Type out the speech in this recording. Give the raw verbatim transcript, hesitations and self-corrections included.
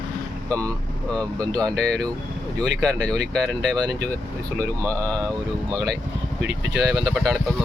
ഇപ്പം ആ, ബന്ധു അവന്റെ ഒരു ജോലിക്കാരന്റെ ജോലിക്കാരന്റെ പതിനഞ്ച് വയസ്സുള്ളൊരു മ- ആ, ഒരു മകളെ പീഡിപ്പിച്ചതുമായി ബന്ധപ്പെട്ടാണ് ഇപ്പം.